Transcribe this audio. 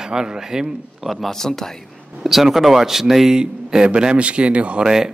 Raxmaan raxiim, waad mahadsan tahay. Saanu ka dhawaajinay barnaamijkeenii hore.